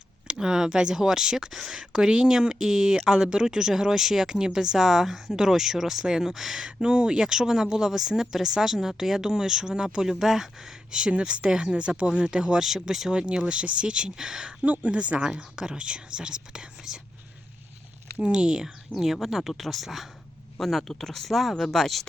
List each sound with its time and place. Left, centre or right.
0.3 s speech: centre
11.2 s speech: right
12.6 s speech: centre
13.1 s speech: right
14.6 s speech: right
15.2 s speech: right
18.2 s speech: right
18.9 s speech: centre